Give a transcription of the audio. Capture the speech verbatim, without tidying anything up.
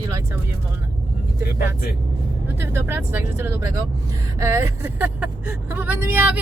Niedziela i cały dzień wolny. I ty w pracy. Chyba ty. No ty do pracy, także tyle dobrego. E, bo będę miała.